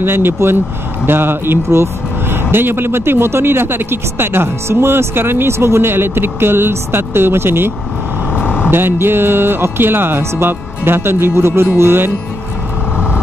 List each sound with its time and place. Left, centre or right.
0.0 s speech: right
8.3 s vehicle: centre
8.6 s speech: right